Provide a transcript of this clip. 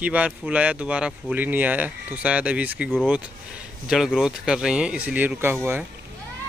ही बार फूल आया, दोबारा फूल ही नहीं आया। तो शायद अभी इसकी ग्रोथ, जड़ ग्रोथ कर रही है, इसलिए रुका हुआ है।